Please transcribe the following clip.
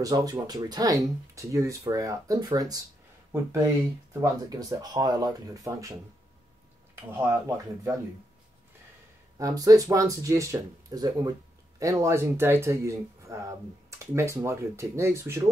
Results we want to retain to use for our inference would be the ones that give us that higher likelihood function or higher likelihood value. So that's one suggestion, is that when we're analysing data using maximum likelihood techniques, we should